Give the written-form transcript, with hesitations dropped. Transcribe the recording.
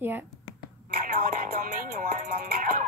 Yet. No, that don't mean you want my.